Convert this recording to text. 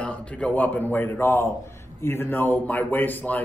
To go up in weight at all, even though my waistline